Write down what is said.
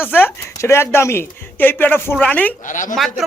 আছে, সেটা একদমই। এই পেয়ারটা ফুল রানিং মাত্র।